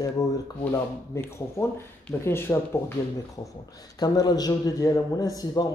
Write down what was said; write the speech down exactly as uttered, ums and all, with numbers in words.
دابا ويركبوا لها ميكروفون، ما كاينش فيها ال port ديال الميكروفون. كاميرا الجودة ديالها مناسبة.